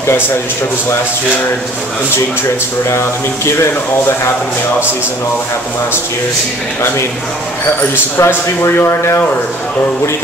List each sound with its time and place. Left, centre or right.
2.9 s speech: left
7.9 s a man's voice: left